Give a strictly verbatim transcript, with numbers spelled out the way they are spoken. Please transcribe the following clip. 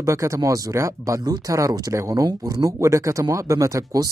በከተማዋ ዙሪያ ባሉ ተራሮች ላይ ሆኖ ቡድኑ ወደ ከተማዋ በመተኮስ።